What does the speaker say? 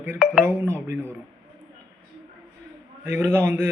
பேர் ப்ரௌன் அப்படின்னு வரும். இவர் தான் வந்து.